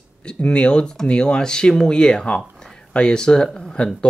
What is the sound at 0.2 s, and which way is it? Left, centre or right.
Speech, centre.